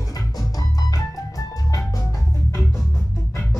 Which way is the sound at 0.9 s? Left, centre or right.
Left.